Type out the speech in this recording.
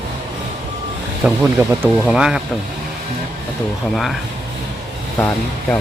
ตรงพุ่นกับประตูเข้ามาครับตรง ประตูเข้ามา ศาลเจ้า